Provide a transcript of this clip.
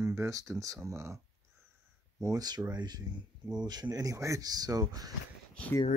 Invest in some moisturizing lotion. Anyways, so here